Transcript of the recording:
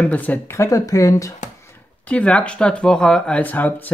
Set Crackle Paint, die Werkstattwoche als Hauptset.